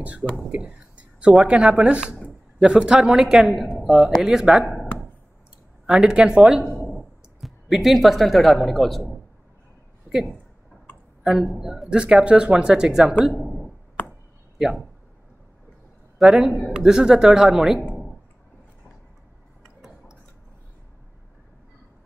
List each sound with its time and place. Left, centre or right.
0.0 s speech: right
0.5 s a sound: centre
1.3 s speech: centre
5.9 s speech: centre
6.9 s speech: centre
10.0 s a sound: centre
11.2 s speech: centre
14.6 s a man's voice: centre
16.2 s a man's voice: centre